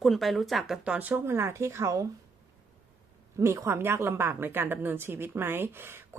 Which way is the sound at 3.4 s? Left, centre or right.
Right.